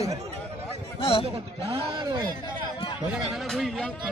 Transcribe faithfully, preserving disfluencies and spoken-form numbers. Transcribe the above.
Nada. Claro. Voy a ganar a William.